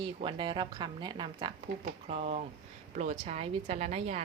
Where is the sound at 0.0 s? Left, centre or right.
Right.